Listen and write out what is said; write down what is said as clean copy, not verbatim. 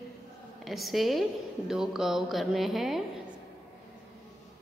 ऐसे दो कर्व करने हैं।